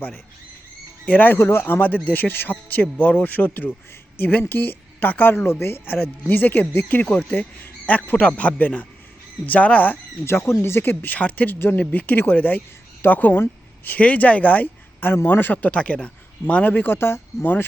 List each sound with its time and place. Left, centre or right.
1.0 s speech: left
10.2 s speech: left